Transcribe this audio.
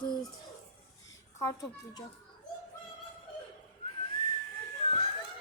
Kar toplayacağım.